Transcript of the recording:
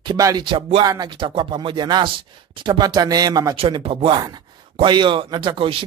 Kibali cha Bwana kitakuwa pamoja nasi, tutapata neema machoni pa Bwana. Kwa hiyo nataka uishike.